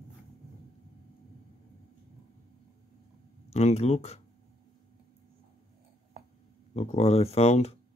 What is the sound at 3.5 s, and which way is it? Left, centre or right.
Speech, left.